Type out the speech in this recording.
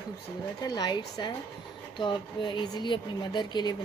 खूबसूरत है, लाइट्स है, तो आप इजीली अपनी मदर के लिए।